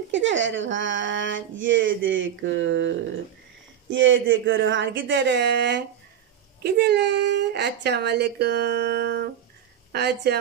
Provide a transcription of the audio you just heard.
किधर है रूहान? ये देखो, ये देखो रूहान किधर है, किधर है? अच्छा वालेकुम, अच्छा।